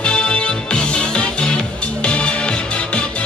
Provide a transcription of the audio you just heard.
(no speech)